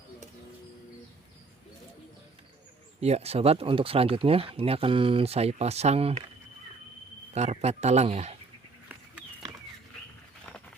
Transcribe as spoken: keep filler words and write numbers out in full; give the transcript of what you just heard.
Ya sobat, untuk selanjutnya ini akan saya pasang karpet talang ya.